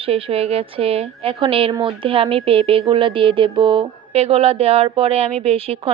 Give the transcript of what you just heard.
শেষ হয়ে গেছে। এখন এর মধ্যে আমি পেঁপেগুলো দিয়ে দেব। পেঁপেগুলো দেওয়ার পরে আমি বেশিক্ষণ